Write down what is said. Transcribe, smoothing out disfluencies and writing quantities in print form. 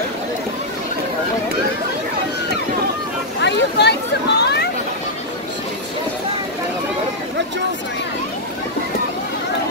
Are you going some more?